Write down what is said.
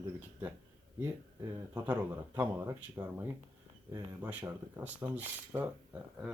Bir kitleyi total olarak, tam olarak çıkarmayı başardık. Hastamızda